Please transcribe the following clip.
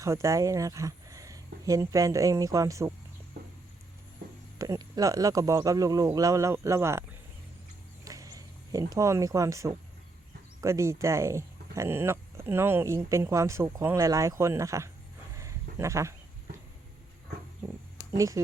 เข้าใจนะคะ เห็นแฟนตัวเองมีความสุข แล้วก็บอกกับลูกๆแล้วว่า เห็นพ่อมีความสุข ก็ดีใจ น้องอุ๋งอิ๋งเป็นความสุขของหลายๆคนนะคะ นี่คือ